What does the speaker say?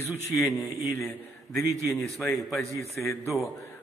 Изучения или доведения своей позиции до